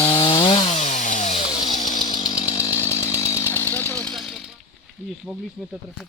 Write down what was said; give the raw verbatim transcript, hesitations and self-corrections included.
Widzisz, mogliśmy to troszeczkę.